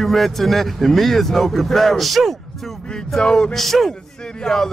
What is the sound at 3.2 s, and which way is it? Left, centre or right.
Speech, left.